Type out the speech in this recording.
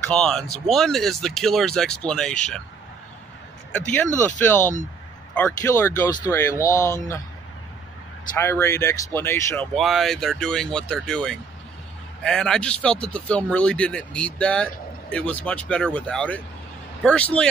Cons. One is the killer's explanation. At the end of the film, our killer goes through a long tirade explanation of why they're doing what they're doing. And I just felt that the film really didn't need that. It was much better without it. Personally,